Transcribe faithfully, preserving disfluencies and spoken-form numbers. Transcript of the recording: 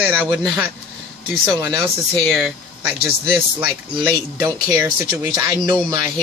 I would not do someone else's hair like just this like late don't care situation. I know my hair.